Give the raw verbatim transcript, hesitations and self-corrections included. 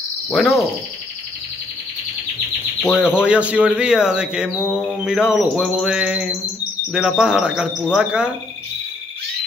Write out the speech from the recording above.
Bueno, pues hoy ha sido el día de que hemos mirado los huevos de, de la pájara Carpudaca.